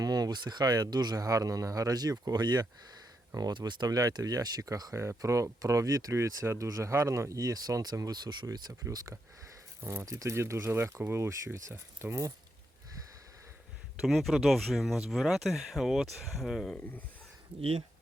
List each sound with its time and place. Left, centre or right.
0.0 s speech: right
8.4 s speech: right
9.8 s speech: right
14.0 s speech: centre